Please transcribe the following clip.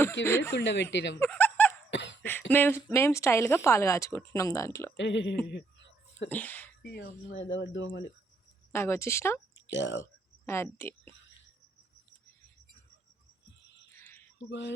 మీద కుండ పెట్టినాం. మేము స్టైల్గా పాలు కాచుకుంటున్నాం దాంట్లో. దోమలు. నాకు వచ్చేసిన అది.